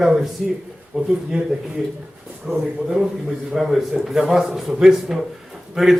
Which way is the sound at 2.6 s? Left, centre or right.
Centre.